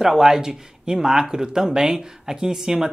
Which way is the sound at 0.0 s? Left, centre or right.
Centre.